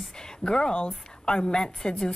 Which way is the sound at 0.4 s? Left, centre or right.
Left.